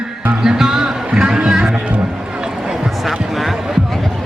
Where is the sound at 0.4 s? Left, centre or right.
Centre.